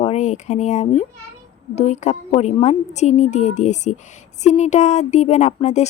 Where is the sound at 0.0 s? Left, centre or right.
Left.